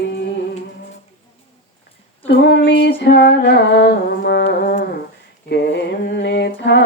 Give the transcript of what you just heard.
তুমি ছাড়া মা কেমনে।